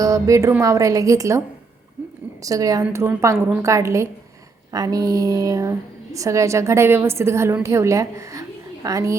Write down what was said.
Bedroom आवरायला घेतलं, सगळे अंथरून पांघरून काढले आणि सगळ्याच्या घड्या व्यवस्थित घालून ठेवल्या आणि.